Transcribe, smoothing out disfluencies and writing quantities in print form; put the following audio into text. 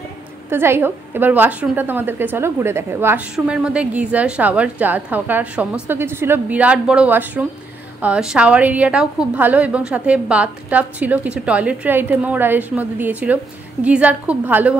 তো যাই হোক, এবার ওয়াশরুমটা তোমাদেরকে চলো ঘুরে দেখাই। ওয়াশরুমের মধ্যে গিজার, শাওয়ার যা থাকার সমস্ত কিছু ছিল। বিরাট বড় ওয়াশরুম, শাওয়ার এরিয়াটাও খুব ভালো এবং সাথে বাথটাব ছিল, কিছু টয়লেট্রি আইটেমও ওরা এর মধ্যে দিয়েছিল। গিজার খুব ভালো।